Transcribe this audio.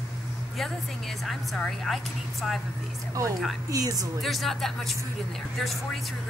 The other thing is, I'm sorry, I could eat 5 of these at one time. Easily. There's not that much food in there. There's 43